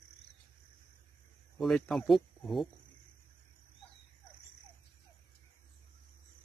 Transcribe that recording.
O leite tá um pouco rouco.